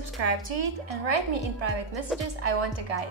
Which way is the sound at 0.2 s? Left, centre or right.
Right.